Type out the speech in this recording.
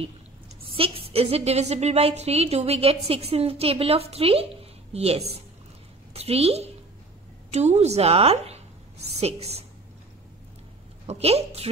6, is it divisible by 3? Do we get 6 in the table of 3? Yes. 3 2s are 6. Okay,